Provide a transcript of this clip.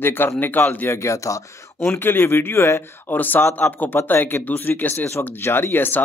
देकर निकाल दिया गया था, उनके लिए वीडियो है। और साथ आपको पता है कि दूसरी किस्त इस वक्त जारी है।